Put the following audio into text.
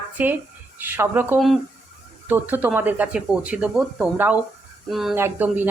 সব রকম তথ্য তোমাদের কাছে পৌঁছে দেবো। তোমরাও একদম বিনা।